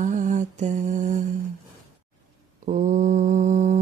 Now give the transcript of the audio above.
Om.